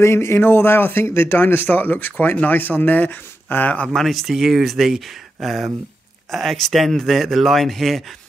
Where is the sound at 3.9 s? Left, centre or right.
Centre.